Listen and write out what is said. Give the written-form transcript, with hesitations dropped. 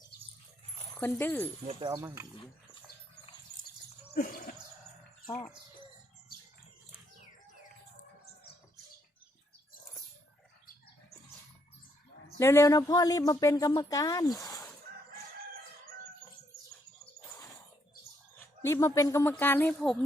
คนดื้อ เนี่ยไปเอามาให้ดูดิ พ่อ เร็วๆนะพ่อรีบมาเป็นกรรมการ รีบมาเป็นกรรมการให้ผม